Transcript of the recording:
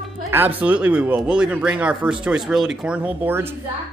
Absolutely we will. We'll even bring our First Choice Realty cornhole boards.